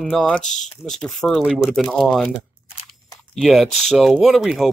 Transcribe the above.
Knots. Mr. Furley would have been on yet. So what are we hoping?